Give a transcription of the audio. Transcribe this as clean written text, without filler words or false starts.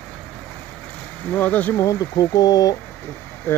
もう私も本当ここ、